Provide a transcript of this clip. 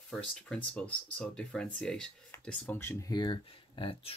First principles. So differentiate this function here,